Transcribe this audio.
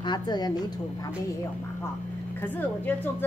啊，这个泥土旁边也有嘛，哈。可是我觉得种这。